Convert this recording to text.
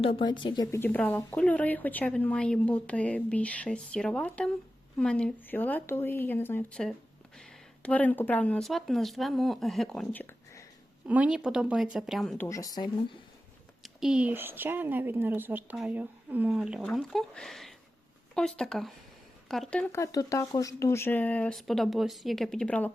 Подобається, як я підібрала кольори, хоча він має бути більше сіроватим. У мене фіолетовий, я не знаю, як це тваринку правильно назвати, назвемо гекончик. Мені подобається прям дуже сильно. І ще навіть не розвертаю мальованку. Ось така картинка. Тут також дуже сподобалось, як я підібрала.